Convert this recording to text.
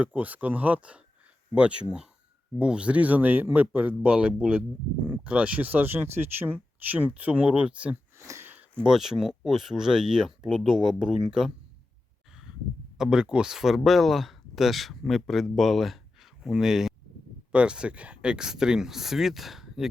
Абрикос Конгат, бачимо, був зрізаний. Ми придбали були кращі саджанці, чим в цьому році. Бачимо, ось вже є плодова брунька. Абрикос Фербела теж ми придбали у неї. Персик Екстрим Світ.